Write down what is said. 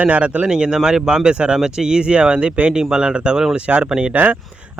நேரத்தில் நீங்கள் இந்த மாதிரி பாம்பே சார் அமைச்சு ஈஸியாக வந்து பெயிண்டிங் பண்ணலான்ற தகவல் உங்களுக்கு ஷேர் பண்ணிக்கிட்டேன்.